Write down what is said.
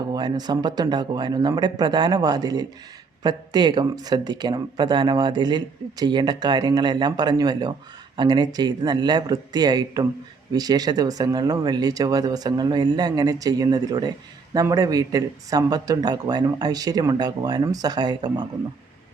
ആകുവാനും സമ്പത്തുണ്ടാകുവാനും നമ്മുടെ പ്രധാന വാതിലിൽ പ്രത്യേകം ശ്രദ്ധിക്കണം. പ്രധാന വാതിലിൽ ചെയ്യേണ്ട കാര്യങ്ങളെല്ലാം പറഞ്ഞുവല്ലോ. അങ്ങനെ ചെയ്ത് നല്ല വൃത്തിയായിട്ടും വിശേഷ ദിവസങ്ങളിലും വെള്ളി ചൊവ്വ ദിവസങ്ങളിലും എല്ലാം അങ്ങനെ ചെയ്യുന്നതിലൂടെ നമ്മുടെ വീട്ടിൽ സമ്പത്തുണ്ടാകുവാനും ഐശ്വര്യമുണ്ടാകുവാനും സഹായകമാകുന്നു.